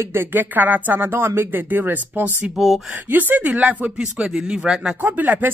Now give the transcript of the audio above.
They get character, and I don't want make them dey responsible. You see the life where P Square they live right now. Can't be like person.